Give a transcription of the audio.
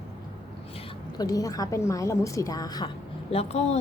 ตัวนี้นะคะเป็นไม้ละมุดสีดาค่ะ แล้วก็